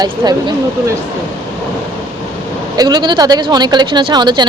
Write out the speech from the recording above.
Price থাকবে। নতুন এসছে। এগুলো কিন্তু তাদের কাছে অনেক কালেকশন আছে আমাদের চ্যানেল।